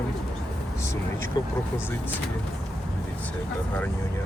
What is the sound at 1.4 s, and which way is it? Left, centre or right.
Speech, centre.